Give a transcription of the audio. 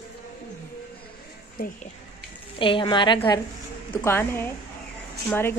देखिए ये हमारा घर दुकान है, हमारे।